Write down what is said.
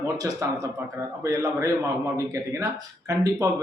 மோட்சஸ்தானத்தை பார்க்குறார். அப்போ எல்லாம் விரயமாகுமா அப்படின்னு கேட்டிங்கன்னா கண்டிப்பாக.